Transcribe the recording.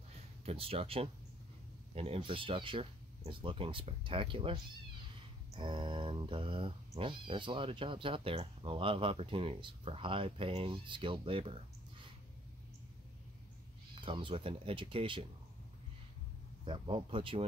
Construction and infrastructure is looking spectacular. And yeah, there's a lot of jobs out there and a lot of opportunities for high-paying skilled labor. Comes with an education that won't put you in.